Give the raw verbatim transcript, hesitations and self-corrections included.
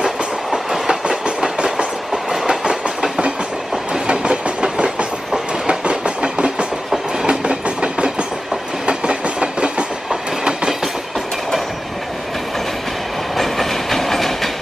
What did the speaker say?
(no speech)